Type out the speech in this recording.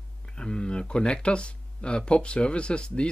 Connectors, POP services.